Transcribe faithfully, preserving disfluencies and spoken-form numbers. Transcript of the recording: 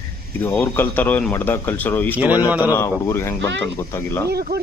ಇದು ಅವ್ರು ಕಲ್ತಾರೋ ಏನ್ ಮಡ್ದಾಗ ಕಲ್ಚರೋ, ಇಷ್ಟು ಒಳ್ಳೆತನ ಹುಡುಗರಿಗೆ ಹೆಂಗ್ ಬಂತಂತ ಗೊತ್ತಾಗಿಲ್ಲ.